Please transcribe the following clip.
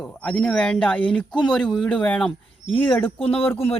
അതിന് വേണ്ട, എനിക്കും ഒരു വീട് വേണം, ഈ എടുക്കുന്നവർക്കും.